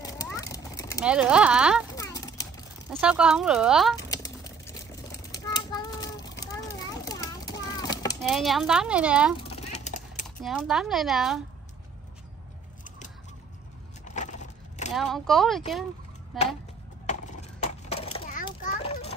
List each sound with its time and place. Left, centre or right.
0.0 s turkey: centre
1.0 s speech: centre
2.0 s a sound: centre
2.9 s speech: centre
4.1 s a sound: centre
6.4 s children playing: centre
8.2 s speech: centre
9.4 s a sound: left
10.2 s speech: centre
14.0 s vehicle: left
15.0 s speech: centre
17.0 s children playing: left